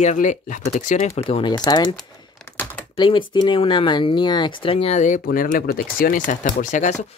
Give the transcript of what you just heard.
Tirarle las protecciones, porque bueno, ya saben, Playmates tiene una manía extraña de ponerle protecciones hasta por si acaso.